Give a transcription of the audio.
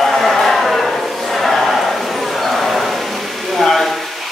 Thứ hai.